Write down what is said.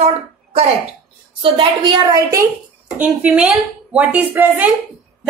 Not correct. So that we are writing in female, what is present?